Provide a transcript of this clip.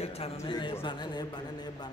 No na ɛba no na ɛba no na ɛba no.